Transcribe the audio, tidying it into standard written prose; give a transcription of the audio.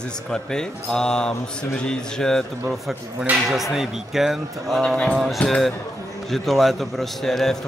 Sklepy a musím říct, že to byl fakt úplně úžasný víkend a že to léto prostě jede v tom.